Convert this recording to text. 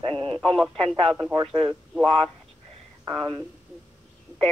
And almost 10,000 horses lost.